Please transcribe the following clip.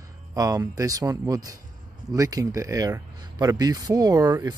This one would leaking the air. But before, if